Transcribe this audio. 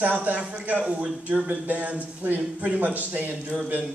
South Africa, or would Durban bands pretty much stay in Durban?